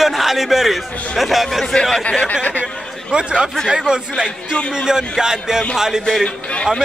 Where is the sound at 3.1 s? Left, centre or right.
Centre.